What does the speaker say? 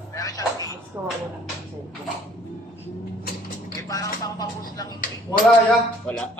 Meron siyang Mas kawawa naman yung cellphone. Eh, parang pangpaboost lang yung Wala ya. Wala.